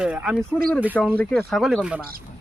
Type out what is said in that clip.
আমি চুরি করে দেখি অন দেখে ছাগলই বান্ধা না।